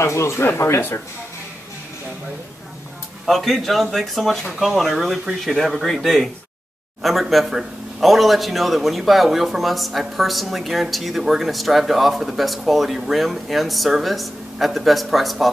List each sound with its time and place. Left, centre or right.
0.0 s speech: left
3.3 s a man's voice: centre